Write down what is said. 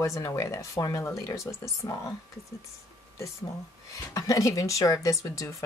Wasn't aware that 4 milliliters was this small, because it's this small. I'm not even sure if this would do for